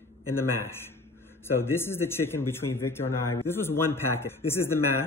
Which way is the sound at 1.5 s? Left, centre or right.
Centre.